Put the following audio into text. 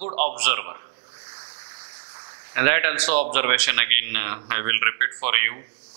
Good observer. And that also observation again I will repeat for you.